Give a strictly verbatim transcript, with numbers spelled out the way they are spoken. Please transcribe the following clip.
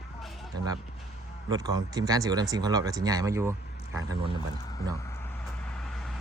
สำหรับ รถของทีมการเสียวดำซิงพะเลาะก็สิใหญ่มาอยู่ข้างถนนนะบัดนี้พี่น้อง